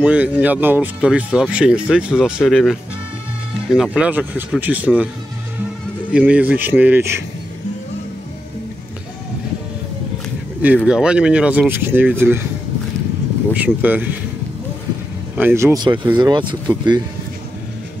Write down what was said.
Мы ни одного русского туриста вообще не встретили за все время. И на пляжах исключительно иноязычная речь. И в Гаване мы ни разу русских не видели. В общем-то, они живут в своих резервациях тут и